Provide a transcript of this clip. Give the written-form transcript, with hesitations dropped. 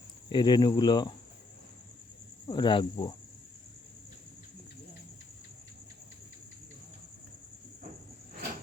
এই রেণুগুলো রাখবো।